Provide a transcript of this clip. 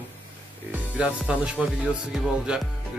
Biraz tanışma videosu gibi olacak.